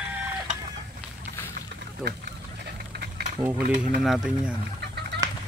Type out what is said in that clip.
Ito. Huhulihin na natin yan.